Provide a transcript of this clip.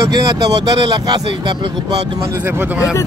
Lo quieren hasta botar de la casa y está preocupado tomando ese foto.